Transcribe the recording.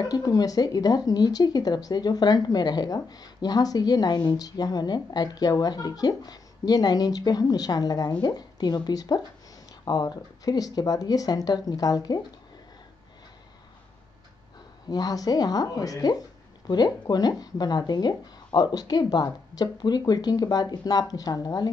32 में से इधर नीचे की तरफ से जो फ्रंट में रहेगा यहाँ से ये 9 इंच यहाँ मैंने ऐड किया हुआ है। देखिए ये 9 इंच पे हम निशान लगाएंगे तीनों पीस पर, और फिर इसके बाद ये सेंटर निकाल के यहाँ से यहाँ इसके पूरे कोने बना देंगे। और उसके बाद जब पूरी क्विल्टिंग के बाद इतना आप निशान लगा लेंगे।